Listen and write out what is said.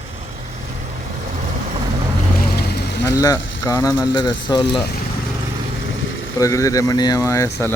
നല്ല കാണാൻ നല്ല രസമുള്ള പ്രകൃതി രമണീയമായ സ്ഥലം.